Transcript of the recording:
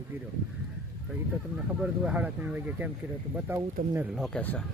કર્યો. તો એ તો તમને ખબર જ હોય 3:30 વાગે કેમ કર્યો. તો બતાવું તમને લોકેશન.